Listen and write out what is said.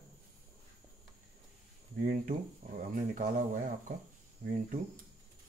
V into हमने निकाला हुआ है आपका V into.